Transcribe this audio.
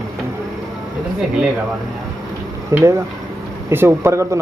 ये तो हिलेगा बाद में यार। हिलेगा, इसे ऊपर कर दो।